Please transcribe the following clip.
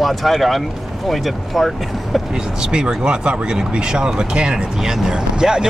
Lot tighter. I'm only did part. Geez, at the speed we're going, I thought we were going to be shot out of a cannon at the end there. Yeah, no.